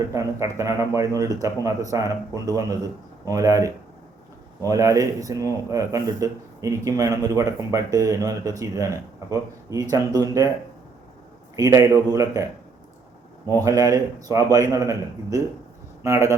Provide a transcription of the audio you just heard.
കണ്ടിട്ടാണ് കടത്തനാടൻ പാടി എടുത്താൽ പൊങ്ങാത്ത സാധനം കൊണ്ടുവന്നത് മോഹൻലാൽ. മോഹൻലാൽ ഈ സിനിമ കണ്ടിട്ട് എനിക്കും വേണം ഒരു വടക്കം പാട്ട് എന്ന് പറഞ്ഞിട്ട് ചെയ്തതാണ്. അപ്പോൾ ഈ ചന്തുവിന്റെ ഈ ഡയലോഗുകളൊക്കെ മോഹൻലാൽ സ്വാഭാവിക നടനല്ല, ഇത് നാടക.